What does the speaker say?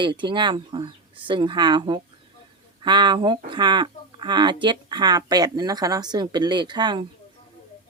เลขที่งามค่ะซึ่ง56 56 5 57 58นี่นะคะเนาะซึ่งเป็นเลขทาง